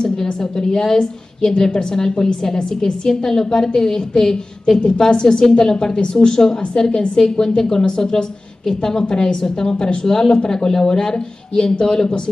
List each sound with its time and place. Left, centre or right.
0.3 s a woman's voice: left
4.7 s a woman's voice: left
7.2 s a woman's voice: left